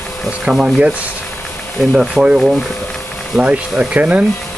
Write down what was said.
Das kann man jetzt in der Feuerung leicht erkennen.